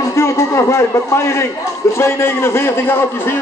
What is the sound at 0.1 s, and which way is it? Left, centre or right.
A man's voice, left.